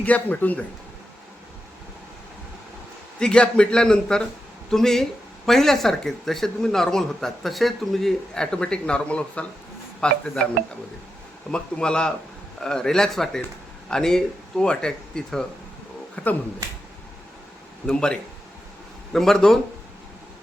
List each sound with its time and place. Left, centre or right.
0.0 s speech: left
3.2 s speech: centre
11.5 s speech: centre
17.8 s speech: centre